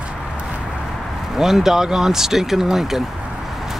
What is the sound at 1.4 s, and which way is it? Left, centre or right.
Speech, centre.